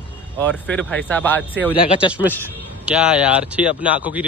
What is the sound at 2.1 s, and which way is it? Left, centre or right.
A man's voice, centre.